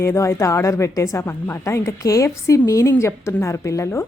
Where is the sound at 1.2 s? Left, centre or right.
Left.